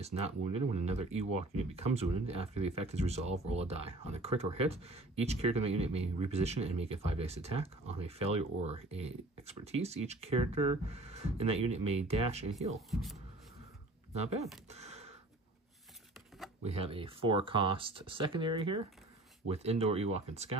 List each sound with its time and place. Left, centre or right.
0.0 s speech: right
12.9 s speech: centre
14.7 s a sound: right
16.6 s speech: right